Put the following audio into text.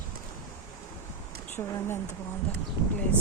చూడండి ఎంత బాగుందో ప్లేస్.